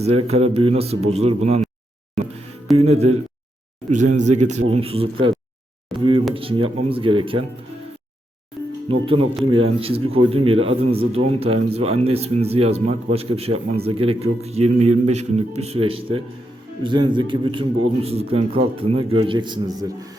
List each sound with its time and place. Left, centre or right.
0.0 s a man's voice: right
2.2 s speech: centre
2.7 s a man's voice: right
8.9 s a man's voice: right